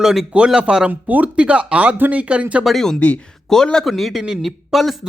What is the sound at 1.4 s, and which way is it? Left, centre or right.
Speech, right.